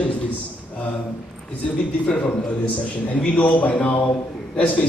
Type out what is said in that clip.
Is this. It's a bit different from the earlier session, and we know by now, let's face